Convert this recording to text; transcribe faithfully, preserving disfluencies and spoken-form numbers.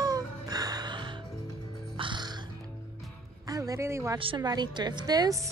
I literally watched somebody thrift this.